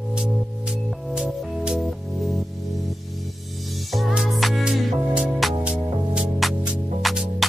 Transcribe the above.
(no speech)